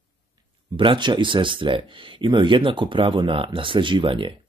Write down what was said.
Braća i sestre imaju jednako pravo na nasleđivanje.